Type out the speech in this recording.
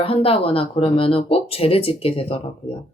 한다거나 그러면은 꼭 죄를 짓게 되더라고요.